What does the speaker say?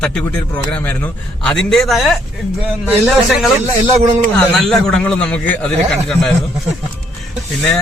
തട്ടിക്കൂട്ടിയ ഒരു പ്രോഗ്രാം ആയിരുന്നു. അതിന്റേതായ നല്ല വശങ്ങളും എല്ലാ ഗുണങ്ങളും നല്ല ഗുണങ്ങളും നമുക്ക് അതിൽ കണ്ടിട്ടുണ്ടായിരുന്നു. പിന്നെ.